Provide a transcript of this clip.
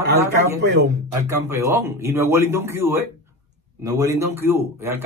Al campeón. Al campeón. Y no es Wellington Q, ¿eh? No es Wellington Q, es al